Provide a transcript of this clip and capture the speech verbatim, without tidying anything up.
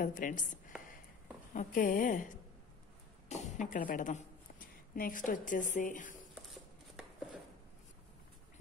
Friends. Okay, ఇక్కడ పెడదాం. Next వచ్చేసి.